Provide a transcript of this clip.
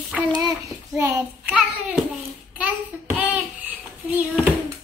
Color, red color, red color, blue.